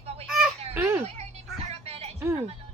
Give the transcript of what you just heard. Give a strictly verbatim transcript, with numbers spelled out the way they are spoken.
Mm. Mm.